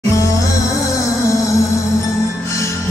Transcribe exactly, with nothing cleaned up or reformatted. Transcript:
(no speech)